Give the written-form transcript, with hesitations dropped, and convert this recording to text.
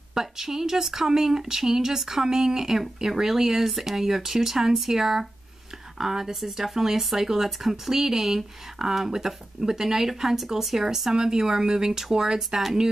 But change is coming, change is coming. It really is. You have two tens here. This is definitely a cycle that's completing. With the Knight of Pentacles here, some of you are moving towards that new